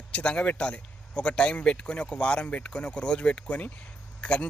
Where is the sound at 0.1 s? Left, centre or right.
Left.